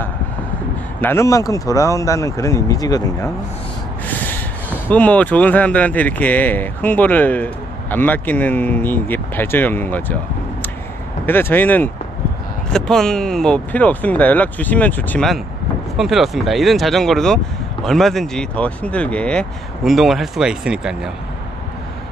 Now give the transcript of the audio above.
나눈 만큼 돌아온다는 그런 이미지거든요. 그 뭐 좋은 사람들한테 이렇게 흥보를 안 맡기는 이게 발전이 없는 거죠. 그래서 저희는 스폰 뭐 필요 없습니다. 연락 주시면 좋지만 스폰 필요 없습니다. 이런 자전거로도 얼마든지 더 힘들게 운동을 할 수가 있으니까요.